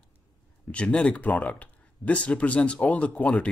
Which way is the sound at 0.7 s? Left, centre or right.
Centre.